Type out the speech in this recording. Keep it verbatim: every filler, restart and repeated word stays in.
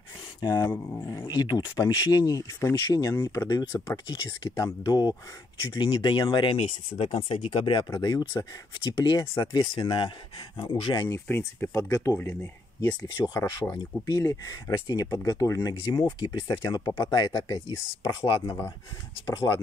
Идут в помещении, и в помещении они продаются практически там до, чуть ли не до января месяца, до конца декабря продаются в тепле, соответственно, уже они в принципе подготовлены. Если все хорошо, они купили, растение подготовлено к зимовке, и представьте, оно попадает опять из прохладного, с прохладного.